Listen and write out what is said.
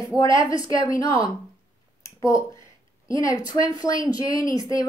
Whatever's going on. But, you know, twin flame journeys, they're